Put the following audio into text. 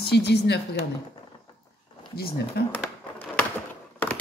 Ici, 19, regardez. 19, hein.